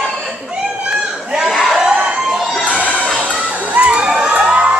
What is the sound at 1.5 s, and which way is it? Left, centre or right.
Crowd, centre.